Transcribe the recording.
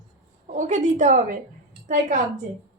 ওকে দিতে হবে, তাই কাঁদছে।